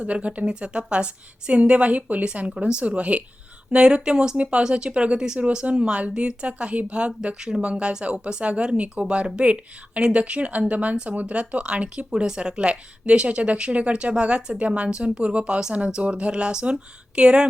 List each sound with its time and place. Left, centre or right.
0.0 s speech: right